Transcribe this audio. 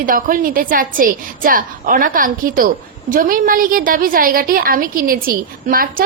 দখল নিতে চাচ্ছে, যা অনাকাঙ্ক্ষিত। জমির মালিকের দাবি, জায়গাটি আমি কিনেছি, মাছ।